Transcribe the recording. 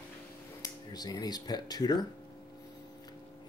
There's Annie's pet tutor.